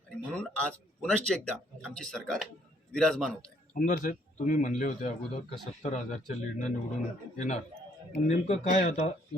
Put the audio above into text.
आणि म्हणून आज पुनश्च एकदा आमची सरकार विराजमान होत आहे. आमदार साहेब, तुम्ही म्हणले होते अगोदर का 70,000च्या लीडनं निवडून येणार, पण नेमकं काय आता?